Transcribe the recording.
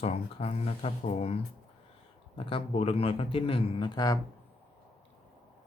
2 ครั้งนะครับผม นะครับบวกหลักหน่วยครั้งที่1นะครับ